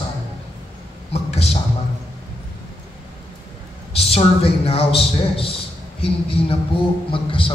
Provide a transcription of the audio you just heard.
Magkasama. Survey now says, hindi na po magkasama.